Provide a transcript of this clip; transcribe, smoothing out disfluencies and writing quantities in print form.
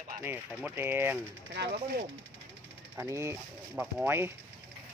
นี่ไข่มดแดง ขนาดว่าผม อันนี้บักหอย